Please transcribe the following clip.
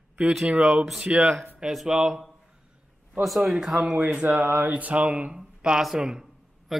Built-in robes here as well. Also, it comes with its own bathroom.